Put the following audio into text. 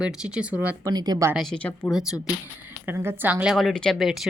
बेडशीटची सुरुवात पण इथे 1200च्या पुढंच होती, कारण का चांगल्या क्वालिटीच्या बेडशीट.